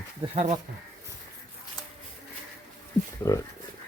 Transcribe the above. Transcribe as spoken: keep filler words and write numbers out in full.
এটা সার বাচ্চা।